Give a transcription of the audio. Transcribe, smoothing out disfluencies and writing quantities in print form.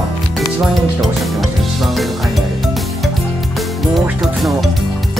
一番人気とおっしゃってました。一番上の階にある。もう一つの。